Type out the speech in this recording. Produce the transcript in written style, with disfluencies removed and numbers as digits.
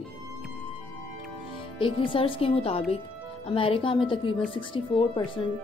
एक रिसर्च के मुताबिक अमेरिका में तकरीबन 64%